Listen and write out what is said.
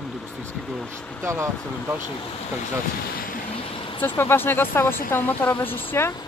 Do gostyńskiego szpitala celem dalszej hospitalizacji. Coś poważnego stało się temu motorowerzyście?